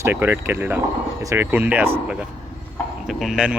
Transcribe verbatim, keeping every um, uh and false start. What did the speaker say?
Decorate केलेला. हे सगळे कुंडे असतात बघा, त्या कुंड्यांमध्ये.